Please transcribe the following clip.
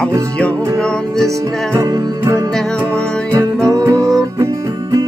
I was young on this mountain, but now I am old.